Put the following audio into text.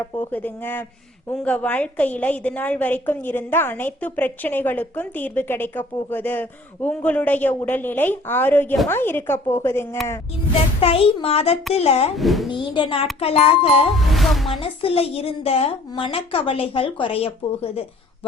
போகுதுங்க. உங்க வாழ்க்கையில இது நாள் வரைக்கும் இருந்த அனைத்து பிரச்சனைகளுக்கும் தீர்வு கிடைக்க போகுது. உங்களுடைய உடல்நிலை ஆரோக்கியமா இருக்க போகுதுங்க. இந்த தை மாதத்துல நீண்ட நாட்களாக உங்க மனசுல இருந்த மனக்கவலைகள் குறைய போகுது.